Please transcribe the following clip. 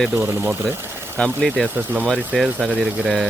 Rate வரும் இந்த motor. Complete SS. இந்த மாதிரி சேறு சகதி இருக்கிற.